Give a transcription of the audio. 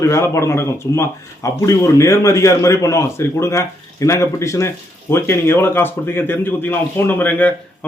வேலைப்பாடு நடக்கும். சும்மா அப்படி ஒரு நேர்மை அதிகாரி மாதிரி பண்ணுவாங்க. சரி கொடுங்க, என்னங்க பெட்டிஷனு, ஓகே நீங்கள் எவ்வளோ காசு கொடுத்தீங்க தெரிஞ்சு கொடுத்தீங்களா, அவன் ஃபோன் நம்பர் எங்கே?